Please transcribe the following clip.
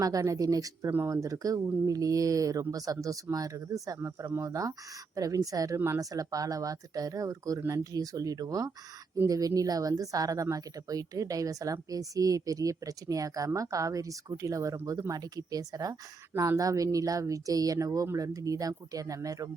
Mahanadi next promo வந்திருக்கு. உண்மையிலேயே ரொம்ப சந்தோஷமாக இருக்குது. செம்ம ப்ரமோ தான். பிரவீன் சார் மனசில் பாலை வாத்துட்டாரு. அவருக்கு ஒரு நன்றியை சொல்லிவிடுவோம். இந்த வெண்ணிலா வந்து சாரதாம்மா கிட்ட போயிட்டு டைவர்ஸ் எல்லாம் பேசி பெரிய பிரச்சனையாக்காமல் காவேரி ஸ்கூட்டியில் வரும்போது மடக்கி பேசுகிறா. நான் தான் வெண்ணிலா விஜய், என்னை ஓம்லேருந்து நீ தான் கூட்டியாந்த மாதிரி ரொம்ப.